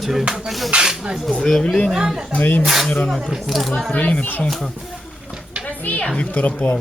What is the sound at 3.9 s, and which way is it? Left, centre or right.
Speech, left.